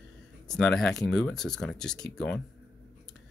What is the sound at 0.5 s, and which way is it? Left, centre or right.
Speech, centre.